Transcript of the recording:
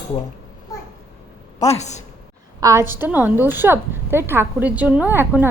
Bus. আজ তো নন্দ উৎসব, তাই ঠাকুরের জন্য এখন।